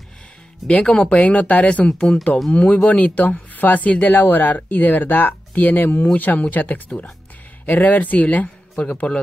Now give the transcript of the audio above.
Bien, como pueden notar, es un punto muy bonito, fácil de elaborar y de verdad tiene mucha, mucha textura. Es reversible porque por lo